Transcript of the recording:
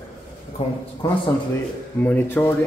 Constantly monitor.